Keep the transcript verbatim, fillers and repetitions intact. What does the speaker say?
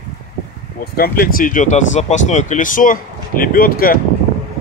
Вот в комплекте идет запасное колесо, лебедка.